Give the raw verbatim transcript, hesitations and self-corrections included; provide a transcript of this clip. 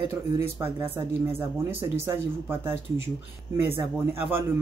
Être heureuse par grâce à Dieu, mes abonnés. C'est de ça que je vous partage toujours, mes abonnés. Avoir le